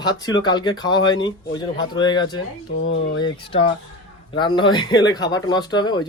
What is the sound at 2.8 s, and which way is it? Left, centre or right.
Speech, left.